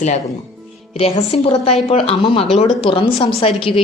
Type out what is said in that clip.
മനസ്സിലാകുന്നു. രഹസ്യം പുറത്തായപ്പോൾ അമ്മ മകളോട് തുറന്നു സംസാരിക്കുകയും.